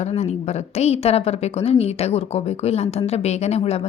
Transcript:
ನನಗೆ ಬರುತ್ತೆ. ಈ ಥರ ಬರಬೇಕು ಅಂದರೆ ನೀಟಾಗಿ ಹುರ್ಕೋಬೇಕು, ಇಲ್ಲಾಂತಂದರೆ ಬೇಗನೆ ಹುಳ.